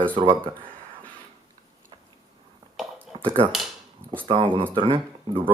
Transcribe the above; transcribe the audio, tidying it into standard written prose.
Суроватка. Така, оставам го настрани. Добро.